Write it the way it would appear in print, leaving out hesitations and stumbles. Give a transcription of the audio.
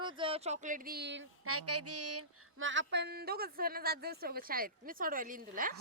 रोज chocolate देईन, काय काय देईन. मग आपण दोघं जण जात जाऊ सोबत शाळेत. मी सोडवायला येईन तुला.